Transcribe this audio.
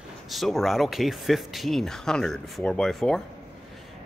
Silverado K1500 4x4.